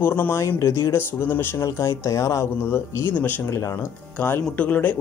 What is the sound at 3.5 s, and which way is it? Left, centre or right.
Speech, left.